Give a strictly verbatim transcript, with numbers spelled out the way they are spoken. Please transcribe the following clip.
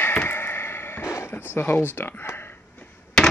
That's the holes done.